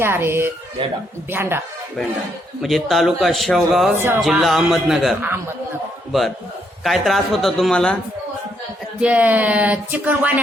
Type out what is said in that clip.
अरे भेंडा. भेंडा, म्हणजे तालुका शेवगाव, जिल्हा अहमदनगर. अहमदनगर. बर, काय त्रास होता तुम्हाला? ते चिकन.